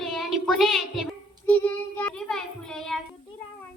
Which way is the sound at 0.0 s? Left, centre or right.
Centre.